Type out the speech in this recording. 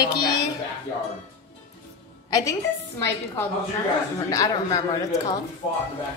Nikki. I think this might be called, I don't remember what it's called.